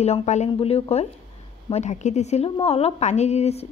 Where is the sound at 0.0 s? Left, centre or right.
Left.